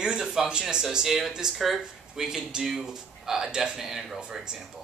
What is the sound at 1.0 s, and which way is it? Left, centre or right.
A man's voice, centre.